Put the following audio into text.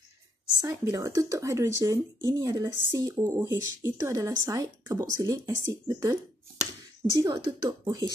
Side bila awak tutup hidrogen, ini adalah COOH. Itu adalah side carboxylic acid, betul? Jika awak tutup OH.